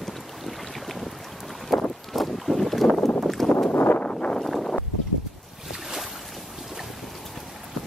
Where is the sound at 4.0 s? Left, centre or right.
Left.